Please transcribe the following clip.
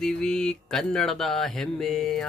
ಕನ್ನಡದ ಹೆಮ್ಮೆ.